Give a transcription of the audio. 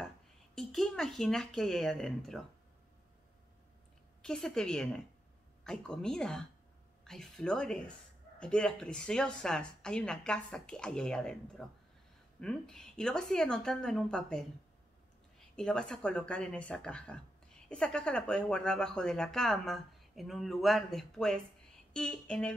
¿Y qué imaginás que hay ahí adentro? ¿Qué se te viene? ¿Hay comida? ¿Hay flores? ¿Hay piedras preciosas? ¿Hay una casa? ¿Qué hay ahí adentro? Y lo vas a ir anotando en un papel y lo vas a colocar en esa caja. Esa caja la podés guardar bajo de la cama, en un lugar después, y en